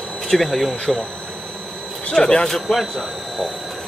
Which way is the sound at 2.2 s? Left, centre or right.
Centre.